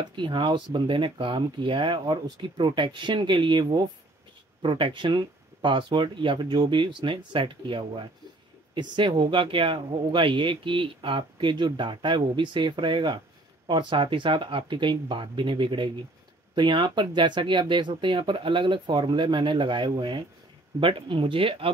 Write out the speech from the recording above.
कि हाँ उस बंदे ने काम किया है और उसकी प्रोटेक्शन के लिए वो प्रोटेक्शन पासवर्ड या फिर जो भी उसने सेट किया हुआ है। इससे होगा क्या, होगा ये कि आपके जो डाटा है वो भी सेफ रहेगा और साथ ही साथ आपकी कहीं बात भी नहीं बिगड़ेगी। तो यहाँ पर जैसा कि आप देख सकते हैं यहाँ पर अलग अलग फॉर्मूले मैंने लगाए हुए हैं, बट मुझे अब।